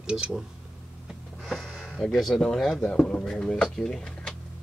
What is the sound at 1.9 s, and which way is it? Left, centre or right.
Speech, centre.